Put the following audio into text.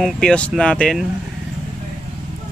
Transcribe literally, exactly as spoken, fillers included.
Fuse natin.